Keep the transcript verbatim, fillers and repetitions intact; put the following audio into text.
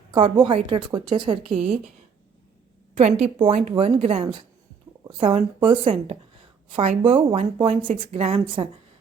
కార్బోహైడ్రేట్స్కి వచ్చేసరికి twenty point one grams seven percent fiber one point six grams.